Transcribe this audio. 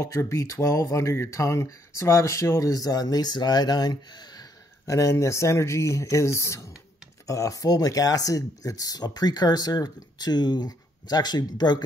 Ultra B12 under your tongue. Survival Shield is nascent iodine. And then this energy is fulvic acid. It's a precursor to, it's actually broken.